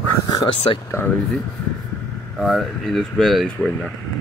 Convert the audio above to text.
I say done, is it? Alright, it looks better this way now.